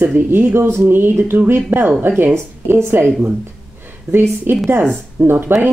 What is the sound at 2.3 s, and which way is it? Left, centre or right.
Speech, right.